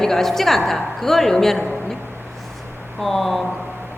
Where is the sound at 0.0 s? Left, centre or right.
Centre.